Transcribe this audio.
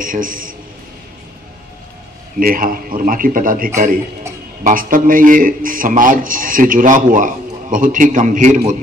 SS Neha और बाकी पदाधिकारी, वास्तव में ये समाज से जुड़ा हुआ बहुत ही गंभीर मुद्दा।